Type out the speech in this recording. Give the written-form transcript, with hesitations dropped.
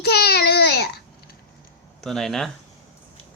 แท้เลยอ่ะ ตัวไหนนะ